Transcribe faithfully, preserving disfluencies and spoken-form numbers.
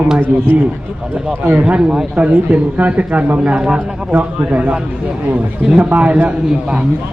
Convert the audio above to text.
มาอยู่ที่ เออท่านตอนนี้เป็นข้าราชการบำนาญแล้วเนาะคุณไก่เนาะโอ้สบายแล้ว